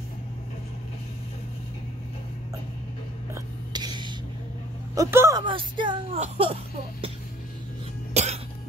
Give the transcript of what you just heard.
Obama style!